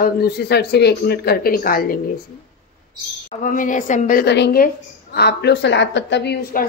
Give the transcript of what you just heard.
अब दूसरी साइड से भी 1 मिनट करके निकाल लेंगे इसे। अब हम इन्हें असेंबल करेंगे। आप लोग सलाद पत्ता भी यूज़ कर।